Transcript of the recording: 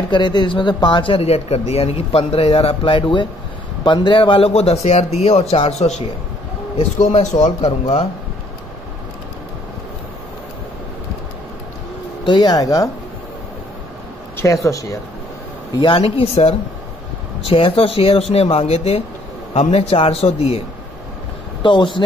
करे थे, जिसमें से 5,000 रिजेक्ट कर दिए, यानी कि 15,000 अप्लाइड हुए, 15,000 वालों को 10,000 दिए और 400 शेयर। इसको मैं सॉल्व करूंगा तो ये आएगा 600 शेयर, यानी कि सर 600 शेयर उसने मांगे थे, हमने 400 दिए, तो उसने।